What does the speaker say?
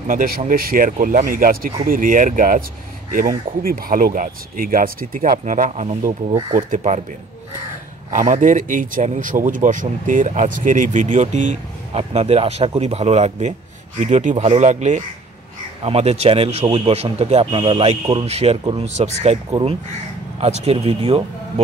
আপনাদের সঙ্গে শেয়ার করলাম। এই গাছটি খুবই রেয়ার গাছ এবং খুবই ভালো গাছ। এই গাছটি থেকে আপনারা আনন্দ উপভোগ করতে পারবেন। আমাদের এই চ্যানেল সবুজ বসন্তের আজকের এই ভিডিওটি আপনাদের আশা করি ভালো লাগবে। ভিডিওটি ভালো লাগলে আমাদের চ্যানেল সবুজ বসন্তকে আপনারা লাইক করুন, শেয়ার করুন, সাবস্ক্রাইব করুন। আজকের ভিডিও।